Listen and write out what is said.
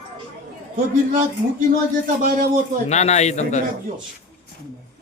થોભી રાખ, મૂકી ન જતા, બહાર આવો તો. ના ના, એ તમ તારે. રાખજો.